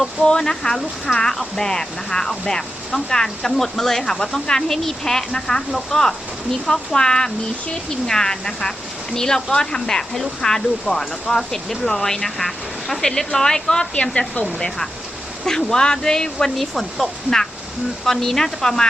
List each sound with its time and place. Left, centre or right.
0.2 s speech: centre
15.4 s speech: centre